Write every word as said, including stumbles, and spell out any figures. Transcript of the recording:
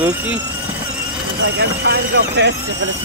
Lukey? Like I'm trying to go faster, but it's